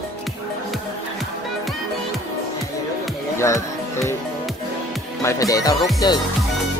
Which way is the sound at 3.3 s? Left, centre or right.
Centre.